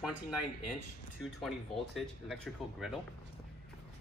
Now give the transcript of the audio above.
29-inch 220 voltage electrical griddle.